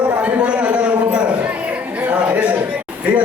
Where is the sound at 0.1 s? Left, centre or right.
Right.